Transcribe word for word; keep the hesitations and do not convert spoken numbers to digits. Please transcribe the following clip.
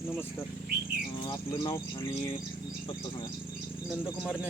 नमस्कार. अं, आपलं नाव आणि पत्ता सांगा. नंदकुमार.